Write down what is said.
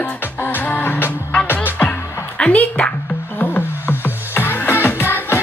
Anitta. Oh.